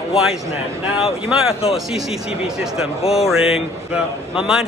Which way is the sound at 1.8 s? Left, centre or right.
Centre.